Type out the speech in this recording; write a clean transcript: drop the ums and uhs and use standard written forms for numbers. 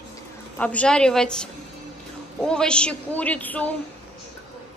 Обжаривать овощи, курицу.